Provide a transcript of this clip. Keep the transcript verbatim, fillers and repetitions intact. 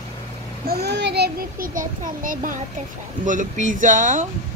मम्मा, मेरे भी पिज्जा पसंद है बहुत पसंद। बोलो, पिज़्ज़ा।